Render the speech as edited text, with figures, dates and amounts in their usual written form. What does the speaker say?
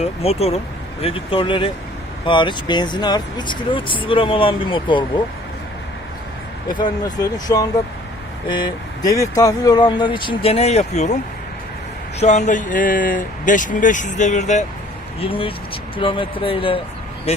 Motorun redüktörleri hariç, benzini hariç 3 kilo 300 gram olan bir motor bu. Efendime söyleyeyim, şu anda devir tahvil oranları için deney yapıyorum. Şu anda 5500 devirde 23,5 kilometre ile.